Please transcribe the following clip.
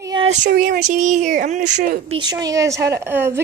Hey guys, Trevor Gamer TV here. I'm going to be showing you guys how to